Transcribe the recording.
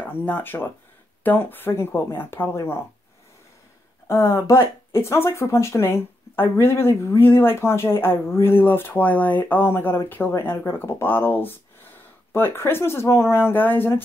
I'm not sure. Don't freaking quote me. I'm probably wrong. But it smells like fruit punch to me. I really, really, really like Ponche. I really love Twilight. Oh my god, I would kill right now to grab a couple bottles. But Christmas is rolling around, guys, and it's